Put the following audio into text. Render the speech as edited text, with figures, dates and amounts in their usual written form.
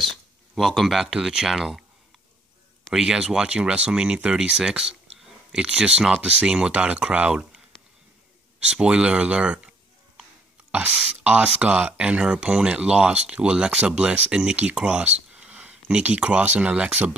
Welcome back to the channel. Are you guys watching WrestleMania 36? It's just not the same without a crowd. Spoiler alert. Asuka and her opponent lost to Alexa Bliss and Nikki Cross. Nikki Cross and Alexa